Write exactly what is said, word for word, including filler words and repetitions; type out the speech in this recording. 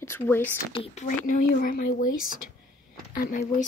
It's waist deep right now. You're at my waist. At my waist.